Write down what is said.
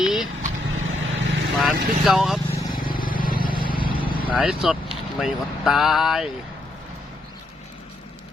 หมานคือเก่าครับ สายสดไม่อดตาย